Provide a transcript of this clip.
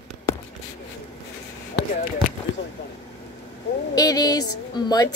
Okay. Do something funny. It is mud.